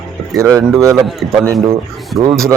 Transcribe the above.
2012 rules.